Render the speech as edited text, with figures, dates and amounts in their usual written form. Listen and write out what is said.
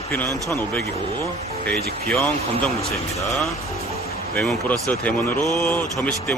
높이는 1500이고 베이직 B형 검정 무채입니다. 외문 플러스 대문으로 접이식 대문.